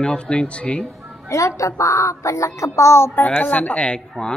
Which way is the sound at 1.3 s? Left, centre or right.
Left.